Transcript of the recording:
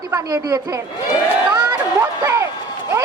বানিয়ে দিয়েছেন। তার মধ্যে।